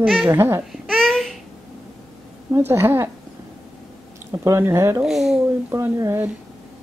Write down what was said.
This is your hat. That's a hat. I put on your head. Oh, you put on your head.